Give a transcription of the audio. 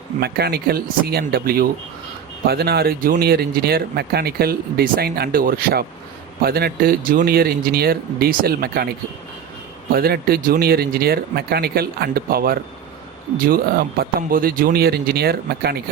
Mechanical CNW. 16 junior engineer mechanical design and workshop. 18 junior engineer diesel mechanic. 18 junior engineer mechanical and power. 19 junior engineer mechanical.